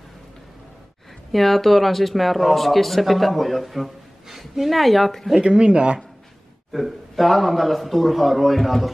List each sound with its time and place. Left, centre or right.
1.3 s speech: centre
5.4 s speech: right
6.7 s speech: centre